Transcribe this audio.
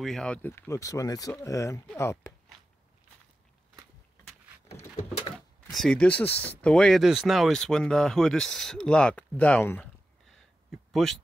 How it looks when it's up. See, this is the way it is now is when the hood is locked down. You push